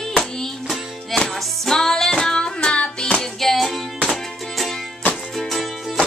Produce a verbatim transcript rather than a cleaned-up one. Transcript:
Then I smile and I'm happy again.